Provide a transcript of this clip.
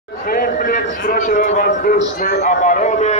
Комплекс противовоздушной обороны.